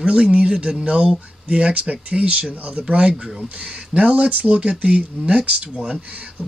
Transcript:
Really needed to know the expectation of the bridegroom. Now let's look at the next one.